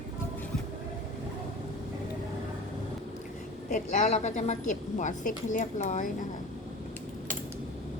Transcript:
เสร็จแล้วเราก็จะมาเก็บหัวซิปให้เรียบร้อยนะคะ